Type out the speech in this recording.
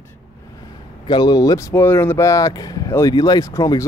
Got a little lip spoiler on the back, LED lights, chrome exhaust.